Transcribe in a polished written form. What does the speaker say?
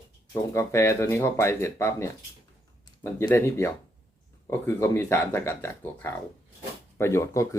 ชงกาแฟตัวนี้เข้าไปเสร็จปั๊บเนี่ย มันกินได้นิดเดียว ก็คือเขามีสารสกัดจากถั่วขาว ประโยชน์ก็คือ